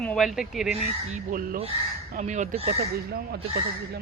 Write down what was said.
মোবাইলটা কেড়ে নিয়ে কী বললো, আমি অর্ধেক কথা বুঝলাম, অর্ধেক কথা বুঝলাম।